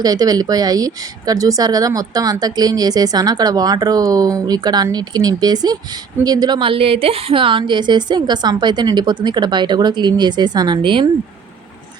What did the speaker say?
అయితే వెళ్ళిపోయాయి. ఇక్కడ చూసారు కదా, మొత్తం అంతా క్లీన్ చేసేసాను. అక్కడ వాటరు ఇక్కడ అన్నిటికీ నింపేసి ఇంక ఇందులో మళ్ళీ అయితే ఆన్ చేసేస్తే ఇంకా సంప్ అయితే నిండిపోతుంది. ఇక్కడ బయట కూడా క్లీన్ చేసేసానండి.